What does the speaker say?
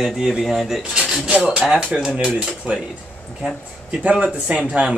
Idea behind it, you pedal after the note is played, okay? If you pedal at the same time,